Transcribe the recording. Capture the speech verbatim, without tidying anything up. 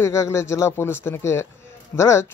ಈಗಾಗಲೇ ಜಿಲ್ಲಾ ಪೊಲೀಸ್ ತನಿಖೆ ದಳ.